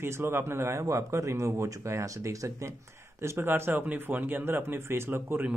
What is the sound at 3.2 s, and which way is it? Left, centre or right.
Speech, right.